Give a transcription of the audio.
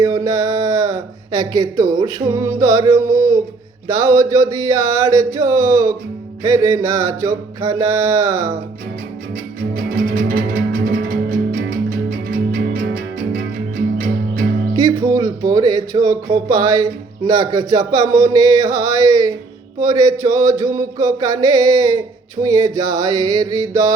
না। একে তো সুন্দর মুখ, দাও যদি আর চোখ, ফেরে না চোখখানা। কি ফুল পরেছ খোপায়, নাক চাপা মনে হয়, পরেছ ঝুমকো কানে, ছুঁয়ে যায় হৃদয়।